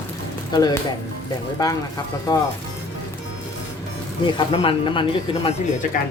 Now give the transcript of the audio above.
ก็เลยแบ่งไว้บ้างนะครับ แล้วก็ นี่ครับน้ำมันนี้ก็คือน้ำมันที่เหลือจากการ